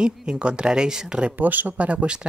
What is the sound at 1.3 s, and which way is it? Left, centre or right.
Speech, right.